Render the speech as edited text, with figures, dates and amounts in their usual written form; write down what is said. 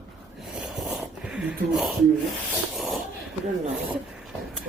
유튜브 찍는 그럼요.